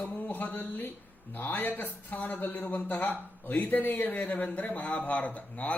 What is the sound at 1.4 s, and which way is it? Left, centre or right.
A man's voice, left.